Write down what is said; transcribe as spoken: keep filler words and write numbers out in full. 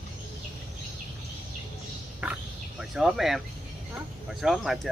Hồi sớm em. Hả? Hồi sớm mà.